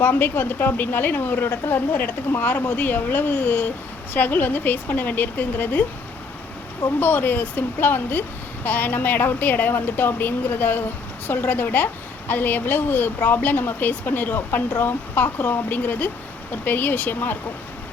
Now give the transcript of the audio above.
பாம்பேக்கு வந்துட்டோம் அப்படின்னாலே நம்ம ஒரு இடத்துல இருந்து ஒரு இடத்துக்கு மாறும்போது எவ்வளவு ஸ்ட்ரகிள் வந்து ஃபேஸ் பண்ண வேண்டியிருக்குங்கிறது ரொம்ப ஒரு சிம்பிளாக வந்து நம்ம இடம் விட்டு இடம் வந்துட்டோம் அப்படிங்கிறத சொல்கிறத விட அதில் எவ்வளவு ப்ராப்ளம் நம்ம ஃபேஸ் பண்ணுறோம், பார்க்குறோம் அப்படிங்கிறது ஒரு பெரிய விஷயமா இருக்கும்.